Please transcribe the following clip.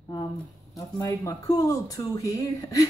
I've made my cool little tool here.